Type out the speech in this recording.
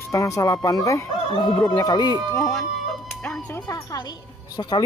8.30 teh gubruknya kali. Mohon langsung sekali. Sekali.